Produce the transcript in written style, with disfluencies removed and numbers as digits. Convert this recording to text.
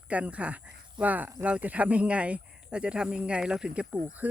กันค่ะ ว่าเราจะทำยังไง เราจะทำยังไงเราถึงจะปลูกขึ้น